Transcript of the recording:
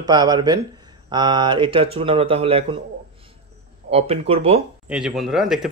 পারবেন। আর এটা চলুন আমরা তাহলে এখন ওপেন করব। এই যে বন্ধুরা দেখতে।